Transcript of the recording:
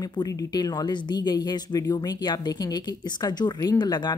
में पूरी detail knowledge दी गई है इस वीडियो में कि आप देखेंगे कि इसका जो रिंग लगाना।